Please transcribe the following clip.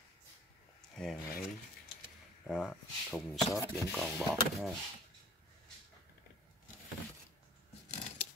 Hàng ấy đó, thùng xốp vẫn còn bọt ha.